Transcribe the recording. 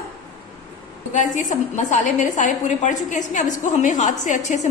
तो गाइस ये सब मसाले मेरे सारे पूरे पड़ चुके हैं इसमें। अब इसको हमें हाथ से अच्छे से